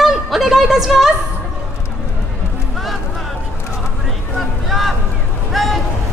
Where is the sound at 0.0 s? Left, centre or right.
Centre.